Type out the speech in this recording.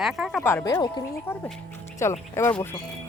একা একা পারবে, ওকে নিয়ে পারবে। চলো এবার বসো।